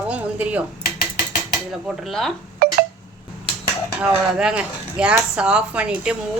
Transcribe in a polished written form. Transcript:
முந்திரியும் இதில் போட்டுடலாம். அவ்வளோதாங்க. கேஸ் ஆஃப் பண்ணிவிட்டு.